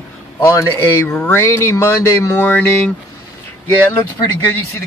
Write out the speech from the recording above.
On a rainy Monday morning. Yeah, it looks pretty good. You see the